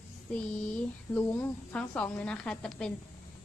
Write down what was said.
สีรุ้งทั้งสองเลยนะคะ แต่เป็น